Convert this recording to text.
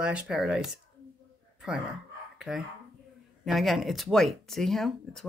Lash Paradise primer, okay? Now again, it's white. See how it's